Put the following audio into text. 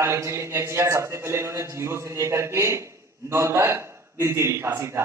लिखने के लिए क्या किया, सबसे पहले इन्होंने 0 से लेकर के 9 तक गिनती लिखा सीधा।